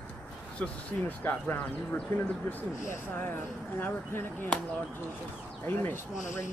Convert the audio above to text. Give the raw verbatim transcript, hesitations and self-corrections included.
Sister Senior Scott Brown, you repented of your sins. Yes, I have. And I repent again, Lord Jesus. Amen. I just want to